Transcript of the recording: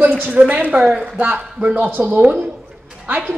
Going to remember that we're not alone. I can